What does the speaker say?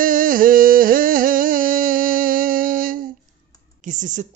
किसी से।